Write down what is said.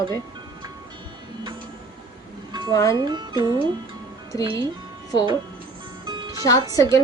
হবে। 1 2 3 4, 7 সেকেন্ড।